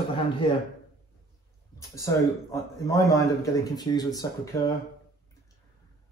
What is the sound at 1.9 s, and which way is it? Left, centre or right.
Speech, centre.